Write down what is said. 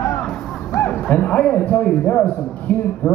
And I gotta tell you, there are some cute girls.